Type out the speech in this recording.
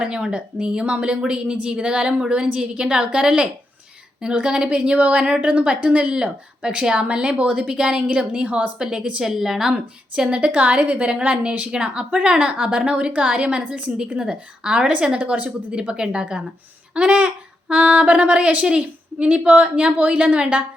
പറഞ്ഞുകൊണ്ട് നീയും അമലും കൂടി ഇനി ജീവിതകാലം മുഴുവനും ജീവിക്കേണ്ട ആൾക്കാരല്ലേ, നിങ്ങൾക്കങ്ങനെ പിരിഞ്ഞു പോകാനായിട്ടൊന്നും പറ്റുന്നില്ലല്ലോ. പക്ഷേ അമലിനെ ബോധിപ്പിക്കാനെങ്കിലും നീ ഹോസ്പിറ്റലിലേക്ക് ചെല്ലണം, ചെന്നിട്ട് കാര്യവിവരങ്ങൾ അന്വേഷിക്കണം. അപ്പോഴാണ് അപർണ ഒരു കാര്യം മനസ്സിൽ ചിന്തിക്കുന്നത്, അവിടെ ചെന്നിട്ട് കുറച്ച് കുത്തിത്തിരിപ്പൊക്കെ ഉണ്ടാക്കാന്ന്. അങ്ങനെ അപർണ പറയുക, ശരി ഇനിയിപ്പോൾ ഞാൻ പോയില്ലെന്ന് വേണ്ട.